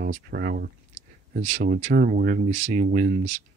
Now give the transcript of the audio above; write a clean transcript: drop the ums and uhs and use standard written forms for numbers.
Miles per hour. And so in turn, we're going to be seeing winds.